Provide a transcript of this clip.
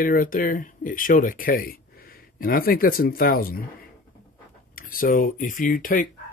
Right there, it showed a K, and I think that's in thousand. So if you take